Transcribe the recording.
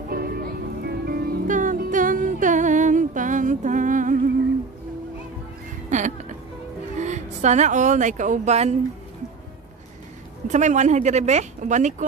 Tan tan tan tan tan. Sana all na ikauban. Sa may mo anhay dire be? Uban ko.